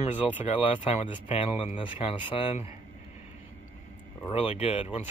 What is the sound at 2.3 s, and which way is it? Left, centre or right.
Speech, left.